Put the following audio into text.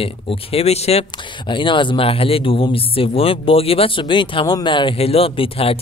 OK بشه. و اینم از مرحله دوم، سوم bug. بچه ببین، تمام مرحله به.